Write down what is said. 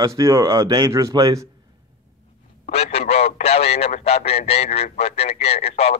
Still a dangerous place? Listen, bro, Cali ain't never stopped being dangerous, but then again, it's all